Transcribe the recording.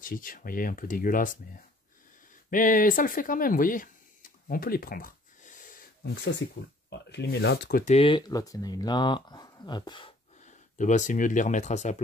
Vous voyez, un peu dégueulasse, mais ça le fait quand même, vous voyez. On peut les prendre. Donc ça, c'est cool. Je les mets là de côté. L'autre, il y en a une là. Hop. De base, c'est mieux de les remettre à sa place.